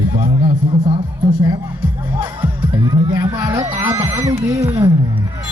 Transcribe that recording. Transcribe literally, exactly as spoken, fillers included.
บานาน่า super sub เจ้าแชมป์ ตีทะแยงมาแล้วตามหมาลูกนี้มา